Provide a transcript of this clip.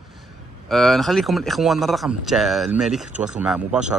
نخليكم الاخوان الرقم تاع المالك تواصلوا معه مباشرة.